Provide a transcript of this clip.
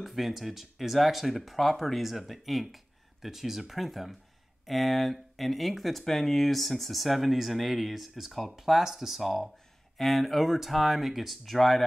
Vintage is actually the properties of the ink that's used to print them. And an ink that's been used since the 70s and 80s is called Plastisol. And over time it gets dried